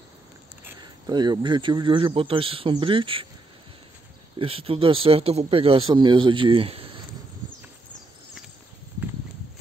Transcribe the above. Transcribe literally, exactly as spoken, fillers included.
Tá aí, o objetivo de hoje é botar esse sombrite. E se tudo der certo, eu vou pegar essa mesa de...